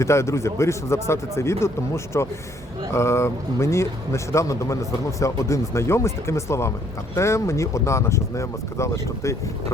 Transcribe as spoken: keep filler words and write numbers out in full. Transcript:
Вітаю, друзі! Вирішив записати це відео, тому що е, мені нещодавно до мене звернувся один знайомий з такими словами: "Артем, мені одна наша знайома сказала, що ти